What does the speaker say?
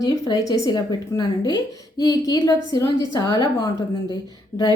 Fry చేసి ఇలా పెట్టుకున్నానండి. ఈ కీర్లోకి సిరోంజి చాలా బాగుంటుందండి. డ్రై.